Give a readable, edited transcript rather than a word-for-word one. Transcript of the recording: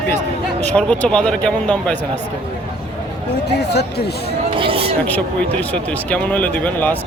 Piece. সর্বোচ্চ বাজারে কেমন দাম পাইছেন আজকে? 35-36। 135-36। কেমন হলে দিবেন লাস্ট?